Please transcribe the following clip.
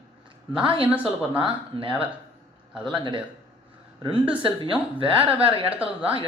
நான் என்ன சொல்ல போறேன்னா, நெவர், அதெல்லாம் கிடையாது. ரெண்டு செல்ஃபியும் வேறு வேறு இடத்துல தான்.